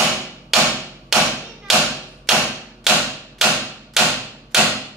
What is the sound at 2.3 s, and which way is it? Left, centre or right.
Hammer, centre.